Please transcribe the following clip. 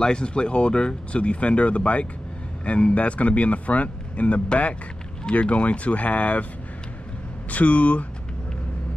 License plate holder to the fender of the bike, and that's going to be in the front. In the back, you're going to have two